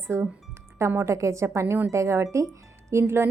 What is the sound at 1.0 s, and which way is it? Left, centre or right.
Speech, right.